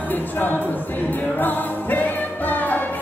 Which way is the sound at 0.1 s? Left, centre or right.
Left.